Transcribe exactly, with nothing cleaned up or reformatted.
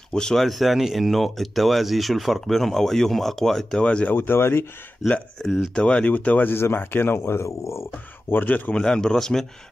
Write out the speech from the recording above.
والسؤال الثاني انه التوازي شو الفرق بينهم أو أيهما أقوى، التوازي أو التوالي؟ لا، التوالي والتوازي زي ما حكينا ورجيتكم الآن بالرسمه.